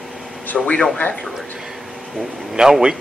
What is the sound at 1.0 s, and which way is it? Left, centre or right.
Speech, left.